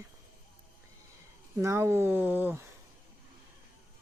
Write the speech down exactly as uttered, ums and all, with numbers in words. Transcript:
ನಾವು.